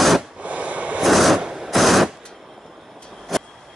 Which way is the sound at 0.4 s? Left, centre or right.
Right.